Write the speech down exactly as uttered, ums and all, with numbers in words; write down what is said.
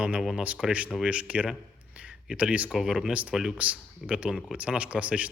Воно з коричневої шкіри італійського виробництва люкс гатунку. Це наш класичний.